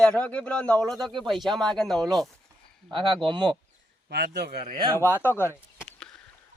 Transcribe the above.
બેઠો કે પેલો નવલો તો કે પૈસા માગે નવલો આખા ગામમાં. વાતો કરે એમ. વાતો કરે.